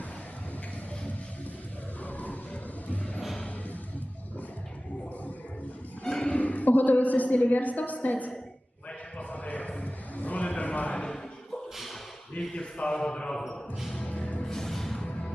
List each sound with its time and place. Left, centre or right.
2.0 s music: left
3.2 s music: centre
6.1 s music: centre
6.3 s a sound: left
9.3 s a sound: left
12.4 s speech: left
14.2 s music: left
14.4 s music: centre